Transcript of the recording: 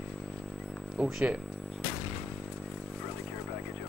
Oh shit.